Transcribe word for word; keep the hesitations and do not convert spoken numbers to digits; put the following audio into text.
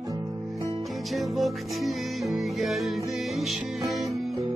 Gece vakti geldi işin.